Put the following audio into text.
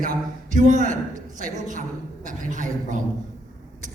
ครับ ที่ว่า cyberpunk แบบไทยๆของเรา